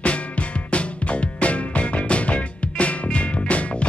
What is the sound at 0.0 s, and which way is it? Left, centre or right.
Music, left.